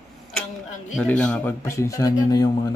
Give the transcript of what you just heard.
Ang Dali lang ha, pagpasensyahan nyo na yung mga